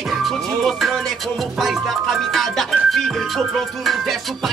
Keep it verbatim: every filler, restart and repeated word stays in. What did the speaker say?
Tô te mostrando é como faz na caminhada, fi, tô pronto nos versos pra